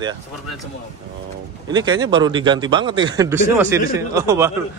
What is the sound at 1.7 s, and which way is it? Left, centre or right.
Speech, centre.